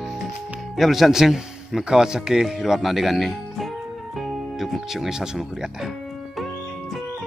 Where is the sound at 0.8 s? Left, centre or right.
Centre.